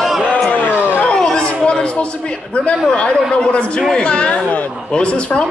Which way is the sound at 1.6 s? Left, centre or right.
Centre.